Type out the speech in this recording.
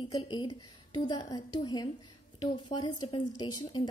Legal aid to him for his representation in the